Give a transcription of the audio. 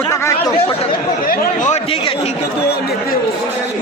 Photo काढतो, photo. हो, ठीक आहे, ठीक आहे.